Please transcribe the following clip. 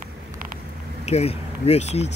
Okay, rear seats.